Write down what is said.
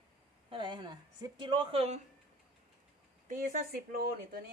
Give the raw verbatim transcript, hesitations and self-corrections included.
เท่าไหร่นะสิบกิโลครึ่ง ตีซะสิบโลนี่ตัวนี้